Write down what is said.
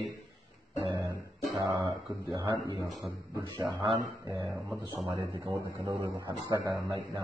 Ka guddi ahaan iyo ka bulsho ahaan ummadda Soomaaliyeed degan waddanka Norway waxaan isla garanay inaan.